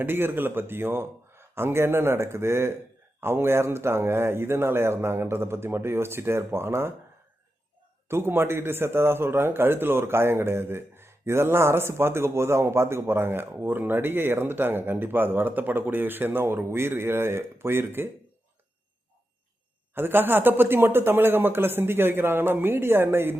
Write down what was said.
நடிகர்களை பற்றியும் அங்கே என்ன நடக்குது, அவங்க இறந்துட்டாங்க, இதனால் இறந்தாங்கன்றதை பற்றி மட்டும் யோசிச்சுட்டே இருப்போம். ஆனால் தூக்கு மாட்டிக்கிட்டு செத்ததாக சொல்கிறாங்க, கழுத்தில் ஒரு காயம் கிடையாது. இதெல்லாம் அரசு பார்த்துக்க போது, அவங்க பார்த்துக்க போகிறாங்க. ஒரு நடிகை இறந்துட்டாங்க, கண்டிப்பாக அது வருத்தப்படக்கூடிய விஷயந்தான். ஒரு உயிர் போயிருக்கு. அதுக்காக அதை பற்றி மட்டும் தமிழக மக்களை சிந்திக்க வைக்கிறாங்கன்னா மீடியா என்ன?